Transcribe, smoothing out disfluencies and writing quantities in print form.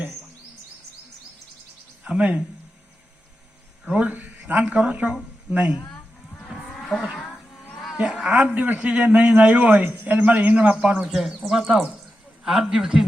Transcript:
અમે રોજ સ્નાન કરો છો? નહીં કરો છો? કે 8 દિવસથી જે નહીં નાહ્યું હોય એને મારે ઇનામ આપવાનું છે. ઊભા થાવ. 8 દિવસથી.